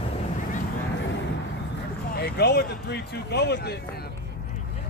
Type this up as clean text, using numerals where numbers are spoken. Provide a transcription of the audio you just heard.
Hey, go with the 3-2. Go with it.